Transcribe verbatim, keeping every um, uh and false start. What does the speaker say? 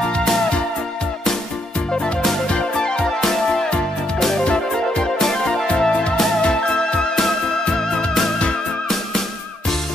(no speech)